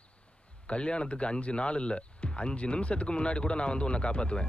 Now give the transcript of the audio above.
கல்யாணத்துக்கு 5 நாள் இல்ல, 5 நிமிஷத்துக்கு முன்னாடி கூட நான் வந்து உன்னை காப்பாத்துவேன்.